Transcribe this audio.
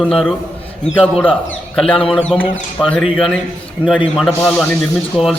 ఉన్నారు. ఇంకా కూడా కళ్యాణ మండపము, పహరీ కానీ ఇంకా ఈ మండపాలు అన్ని నిర్మించుకోవాల్సి.